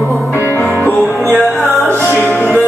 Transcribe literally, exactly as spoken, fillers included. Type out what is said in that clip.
今夜死んで。